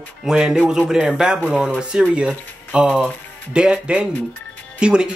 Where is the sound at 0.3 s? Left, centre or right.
Centre.